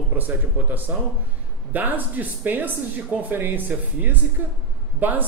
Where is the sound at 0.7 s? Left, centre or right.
Right.